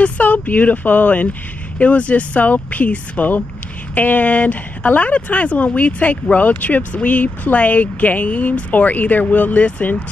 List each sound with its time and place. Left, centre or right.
0.0 s speech: left